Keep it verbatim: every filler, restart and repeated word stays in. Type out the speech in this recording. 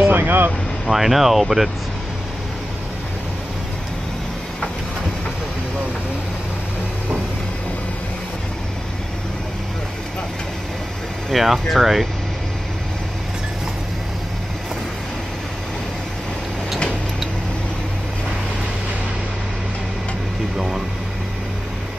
Going up. I know, but it's... Yeah, that's right. Keep going.